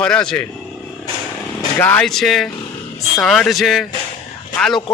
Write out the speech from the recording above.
ફરે છે, ગાય છે, સાંઢ છે, આ લોકો.